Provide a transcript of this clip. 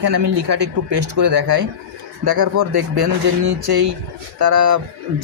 এখানে আমি লেখাটি একটু পেস্ট করে দেখাই। দেখার পর দেখবেন যে নিচেই তারা।